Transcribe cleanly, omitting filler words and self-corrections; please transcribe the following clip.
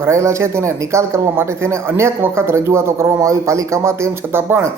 ભરાયેલા છે તેને નિકાલ કરવા માટે થઈને અનેક વખત રજૂઆતો કરવામાં આવી પાલિકામાં, તેમ છતાં પણ.